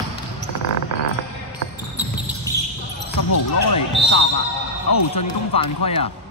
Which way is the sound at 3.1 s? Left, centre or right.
Left.